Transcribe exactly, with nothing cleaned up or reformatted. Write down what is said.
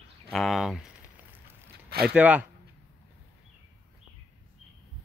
Ah, ahí te va.